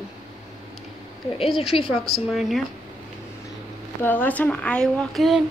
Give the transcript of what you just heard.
There is a tree frog somewhere in here. But last time I walked in,